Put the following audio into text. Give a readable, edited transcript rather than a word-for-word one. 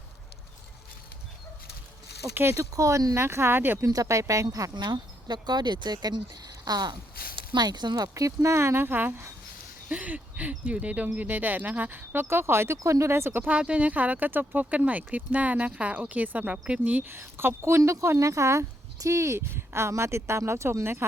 โอเคทุกคนนะคะ เดี๋ยวพิมจะไปแปลงผักเนาะแล้วก็เดี๋ยวเจอกัน ใหม่สำหรับคลิปหน้านะคะ อยู่ในดงอยู่ในแดดนะคะ แล้วก็ขอให้ทุกคนดูแลสุขภาพด้วยนะคะ แล้วก็จะพบกันใหม่คลิปหน้านะคะ โอเคสำหรับคลิปนี้ขอบคุณทุกคนนะคะ ที่มาติดตามรับชมนะคะ